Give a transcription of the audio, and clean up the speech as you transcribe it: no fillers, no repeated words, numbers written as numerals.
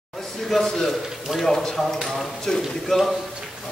诗歌是我要唱啊这里的歌。